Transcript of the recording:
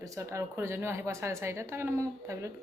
তাৰপিছত আৰু খুৰীজনীও আহিব 4:30, তাৰ কাৰণে মই ভাবিলোঁ।